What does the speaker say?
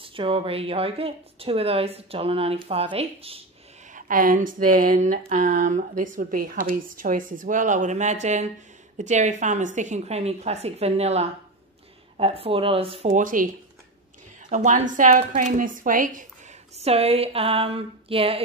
Strawberry yogurt, two of those, $1.95 each. And then this would be hubby's choice as well, I would imagine. The Dairy Farmers Thick and Creamy Classic Vanilla at $4.40. And one sour cream this week. So, yeah,